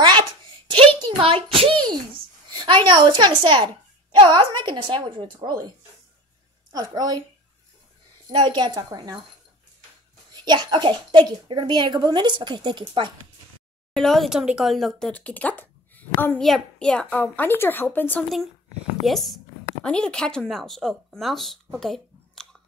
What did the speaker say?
Rat taking my cheese! I know, it's kind of sad. Oh, I was making a sandwich with Squirrely. Oh, Squirrely. No, I can't talk right now. Yeah, okay, thank you. You're gonna be in a couple of minutes? Okay, thank you. Bye. Hello, did somebody call Dr. Kitty Cat? Yeah, I need your help in something. Yes? I need to catch a mouse. Oh, a mouse? Okay.